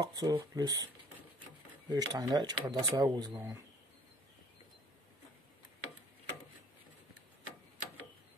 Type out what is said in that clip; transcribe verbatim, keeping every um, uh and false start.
Плюс. Üç tane çarda.